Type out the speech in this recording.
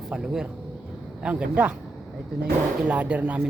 Follower. Ay, ang ganda. Ito na yung mga ladder namin.